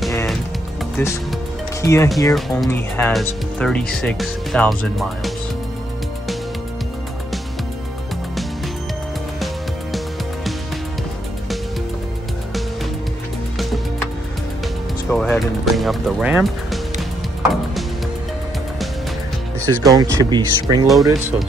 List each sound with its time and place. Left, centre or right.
0.0 s music: centre
0.9 s speech: centre
15.0 s speech: centre
19.6 s speech: centre
20.8 s speech: centre